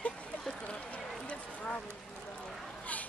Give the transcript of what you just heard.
You got some problems.